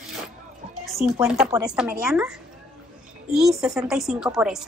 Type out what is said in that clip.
50 por esta mediana y 65 por esa.